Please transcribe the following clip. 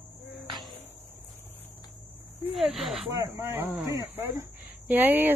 You had that black man tent, baby. Yeah, he is.